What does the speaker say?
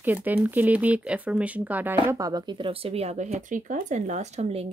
के दिन के लिए भी एक एफर्मेशन कार्ड आएगा। बाबा की तरफ से भी आ गए हैं 3 cards and last हम लेंगे।